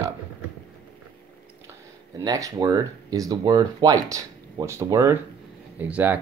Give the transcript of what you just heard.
The next word is the word white. What's the word? Exactly.